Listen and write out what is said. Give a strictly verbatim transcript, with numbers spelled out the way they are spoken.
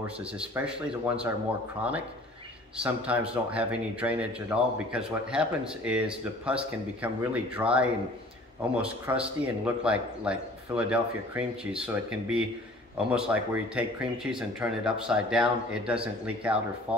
Horses, especially the ones that are more chronic, sometimes don't have any drainage at all, because what happens is the pus can become really dry and almost crusty and look like, like Philadelphia cream cheese. So it can be almost like where you take cream cheese and turn it upside down, it doesn't leak out or fall.